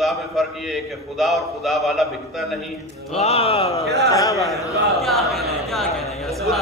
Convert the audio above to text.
में फ़र्क ये है कि खुदा और खुदा वाला बिकता नहीं। वाह, क्या बात है, क्या कहना है, क्या कहना है।